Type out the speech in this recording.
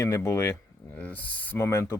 Були з моменту.